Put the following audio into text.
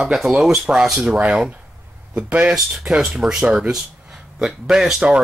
I've got the lowest prices around, the best customer service, the best.